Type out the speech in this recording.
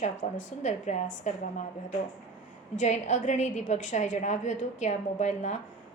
આપવાનો સુંદર પ્રયાસ કરવામાં આવ્યો હતો. જૈન અગ્રણી દીપક શાહે જણાવ્યું હતું કે આ મોબાઈલના